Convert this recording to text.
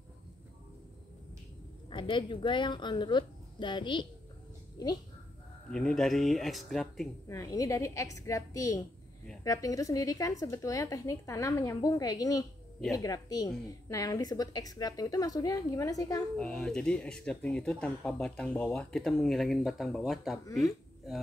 Ada juga yang on root dari ini. Ini dari X grafting. Nah, ini dari X grafting. Ya. Grafting itu sendiri kan sebetulnya teknik tanam menyambung kayak gini. Ini grafting. Nah, yang disebut X grafting itu maksudnya gimana sih, Kang? Jadi X grafting itu tanpa batang bawah, kita menghilangin batang bawah, tapi